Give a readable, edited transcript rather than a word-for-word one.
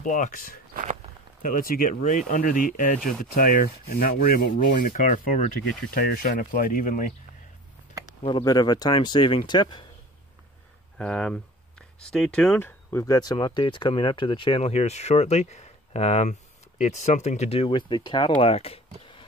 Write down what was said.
Blocks. That lets you get right under the edge of the tire and not worry about rolling the car forward to get your tire shine applied evenly. A little bit of a time-saving tip. Stay tuned. We've got some updates coming up to the channel here shortly. It's something to do with the Cadillac.